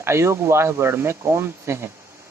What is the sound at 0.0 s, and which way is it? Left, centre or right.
Speech, right.